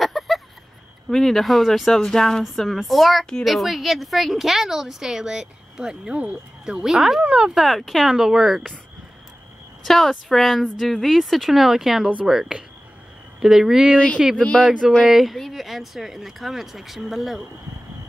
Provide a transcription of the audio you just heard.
We need to hose ourselves down with some mosquito. Or if we could get the freaking candle to stay lit. But no, the wind. I don't know if that candle works. Tell us, friends, do these citronella candles work? Do they really keep the bugs away? Leave your answer in the comment section below.